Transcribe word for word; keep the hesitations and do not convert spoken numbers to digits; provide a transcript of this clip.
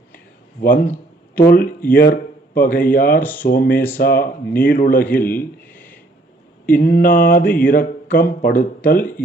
வன்தொல் இயற்பகையார் சோமேசா நீளுலகில் இன்னாது இரக்கம் படுத்தல்.